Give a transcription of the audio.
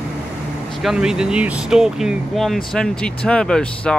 It's going to be the new Stalking 170 Turbostar.